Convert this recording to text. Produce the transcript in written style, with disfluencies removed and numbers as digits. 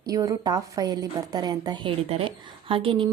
ಇವರು ಟಾಪ್ 5ಲ್ಲಿ ಬರ್ತಾರೆ ಅಂತ ಹೇಳಿದ್ದಾರೆ. ಹಾಗೆ ನಿಮ್ಮ.